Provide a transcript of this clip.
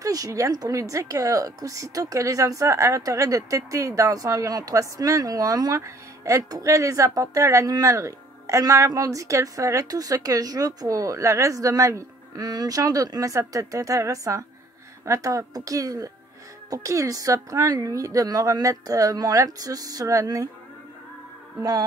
Juliane pour lui dire qu'aussitôt que les hamsters arrêteraient de téter dans environ 3 semaines ou un mois, elle pourrait les apporter à l'animalerie. Elle m'a répondu qu'elle ferait tout ce que je veux pour le reste de ma vie. J'en doute, mais ça peut être intéressant. Attends, pour qui il se prend, lui, de me remettre mon lapsus sur le nez? Bon.